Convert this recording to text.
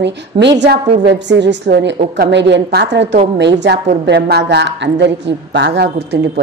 Mirzapur web series లోని ఓ comedian పాత్రతో మీర్జాపూర్ బ్రహ్మగా అందరికీ బాగా గుర్తుండిపోయారు.